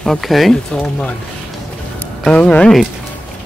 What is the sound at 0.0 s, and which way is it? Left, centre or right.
Speech, centre.